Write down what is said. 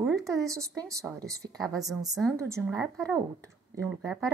Curtas e suspensórios, ficava zanzando de um lar para outro, de um lugar para